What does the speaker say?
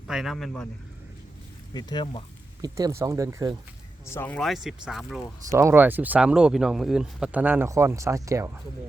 ไปนะแม่นบ่นี่ มีเทอมบ่ ปิดเทอม2 เดือนครึ่ง 213 โล 213 โลพี่น้องมืออื่น พัฒนานครสาแก้ว ชั่วโมง